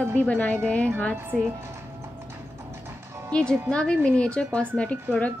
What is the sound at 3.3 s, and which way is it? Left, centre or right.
A woman's voice, centre.